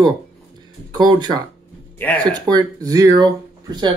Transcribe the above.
Cold Shot. Yeah. 6.0%